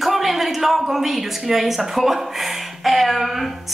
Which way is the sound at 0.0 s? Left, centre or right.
Centre.